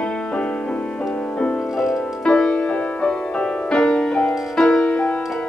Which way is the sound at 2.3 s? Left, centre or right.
Centre.